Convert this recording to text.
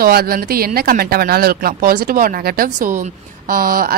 அது வந்துட்டு என்ன கமெண்ட்டாக வேணாலும் இருக்கலாம், positive R negative. So.